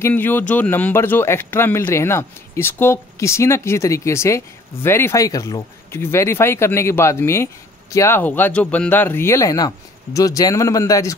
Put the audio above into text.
लेकिन ये जो नंबर जो एक्स्ट्रा मिल रहे हैं ना, इसको किसी ना किसी तरीके से वेरीफाई कर लो, क्योंकि वेरीफाई करने के बाद में क्या होगा, जो बंदा रियल है ना, जो जेन्युइन बंदा है जिसको